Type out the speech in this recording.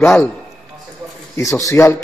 Y social.